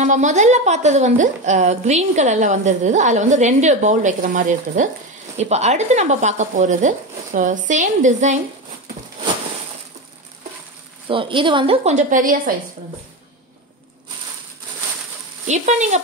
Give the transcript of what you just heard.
நம்ம முதல்ல பார்த்தது வந்து கிரீன் கலர்ல வந்துருந்தது. அதில் வந்து 2 பவுல் வைக்கிற மாதிரி இருக்குது. இப்போ அடுத்து நம்ம பார்க்க போகிறது same design. So இது வந்து கொஞ்சம் பெரிய சைஸ் ஃப்ரெண்ட்ஸ். இப்போ நீங்க